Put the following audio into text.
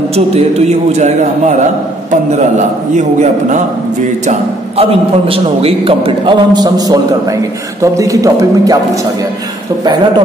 75, तो ये हो जाएगा हमारा 15 लाख। ये हो गया अपना वेचाण। अब इंफॉर्मेशन हो गई कंप्लीट। अब हम सम सॉल्व कर पाएंगे। तो अब देखिए टॉपिक में क्या पूछा गया है। तो पहला